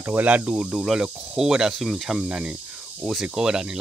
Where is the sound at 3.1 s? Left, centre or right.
Centre.